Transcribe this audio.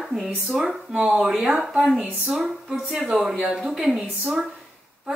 Nisur, mohorja, pa nisur, përcjellorja, duke nisur.